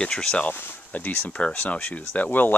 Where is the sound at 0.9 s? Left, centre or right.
Left.